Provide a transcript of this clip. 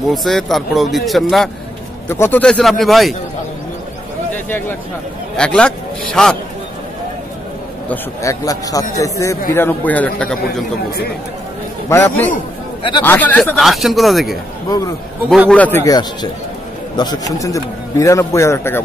বলছে, তারপরেও দিচ্ছেন না। তো কত চাইছেন আপনি ভাই? 1,07,000। দর্শক 1,07,000 চাইছে, 92,000 টাকা পর্যন্ত বলছে। ভাই আপনি আসছেন কোথা থেকে? বগুড়া থেকে আসছে। দর্শক শুনছেন যে 92,000 টাকা।